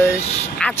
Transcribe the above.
8